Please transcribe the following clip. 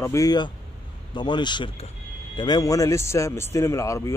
العربية ضمان الشركة، تمام. وأنا لسه مستلم العربيات.